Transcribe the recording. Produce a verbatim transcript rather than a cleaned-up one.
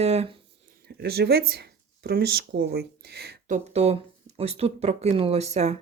Живець проміжковий. Тобто ось тут прокинулося.